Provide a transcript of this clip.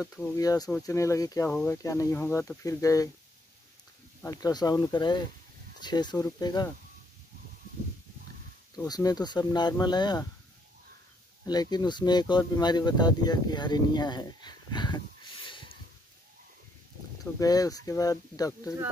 हो गया, सोचने लगे क्या होगा क्या नहीं होगा। तो फिर गए, अल्ट्रासाउंड कराए 600 रुपये का, तो उसमें तो सब नॉर्मल आया, लेकिन उसमें एक और बीमारी बता दिया कि हर्निया है। तो गए उसके बाद डॉक्टर के।